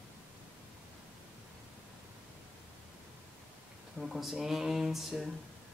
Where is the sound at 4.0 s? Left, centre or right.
Centre.